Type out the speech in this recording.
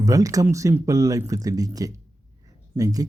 Welcome simple life with DK. இன்னைக்கு.